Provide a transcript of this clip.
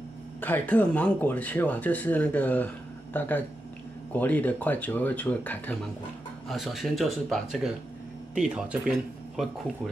凯特芒果的切法就是那个大概国立的快9会出的凯特芒果啊。首先就是把这个蒂头这边会苦苦的。